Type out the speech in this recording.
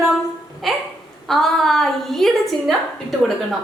ആ ഈയുടെ ചിഹ്നം ഇട്ട് കൊടുക്കണം.